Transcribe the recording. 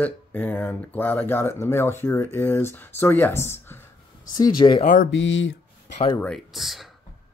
And glad I got it in the mail. Here it is. So yes, CJRB Pyrite.